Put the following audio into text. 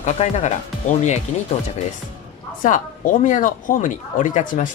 抱えながら大宮駅に到着です。さあ、大宮のホームに降り立ちまし